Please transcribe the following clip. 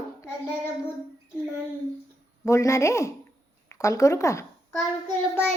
दादाला. बोलणार आहे? कॉल करू का? कॉल केलं. बाय.